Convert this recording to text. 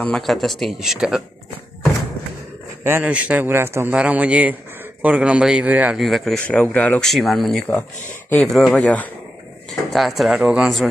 Meg hát ezt így is kell. Erről is leugráltam, bár amúgy én forgalomban lévő járművekről is leugrálok, simán mondjuk a hévről vagy a Tátráról, Ganzról.